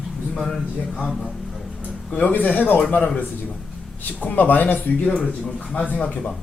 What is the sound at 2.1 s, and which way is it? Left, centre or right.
Speech, left.